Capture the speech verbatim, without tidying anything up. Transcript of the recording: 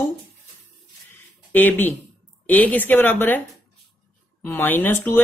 A B, A किसके बराबर है? Minus two.